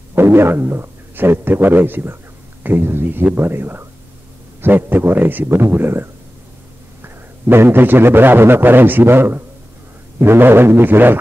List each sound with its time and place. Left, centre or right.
0.1 s a man's voice: right